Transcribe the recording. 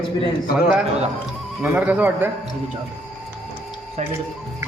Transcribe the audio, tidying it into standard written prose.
मंदार, मंदार, कसं वाटतंय?